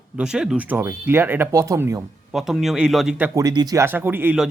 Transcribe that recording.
দোষে দুষ্ট হবে। ক্লিয়ার? এটা প্রথম নিয়ম। প্রথম নিয়ম এই লজিকটা করে দিয়েছি, আশা করি এই লজিক।